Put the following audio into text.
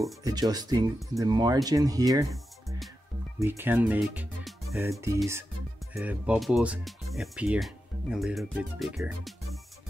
Adjusting the margin here, we can make these bubbles appear a little bit bigger.